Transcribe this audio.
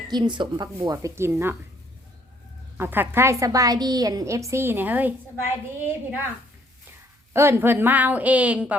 กินสมผักบัวไปกินเนาะ เอาทักทายสบายดีอัน FC เนี่ยเฮ้ย สบายดีพี่น้อง เอิ้นเพิ่นมาเอาเองปะ